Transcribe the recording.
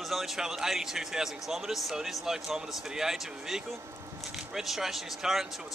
Has only travelled 82,000 kilometres, so it is low kilometres for the age of the vehicle. Registration is current until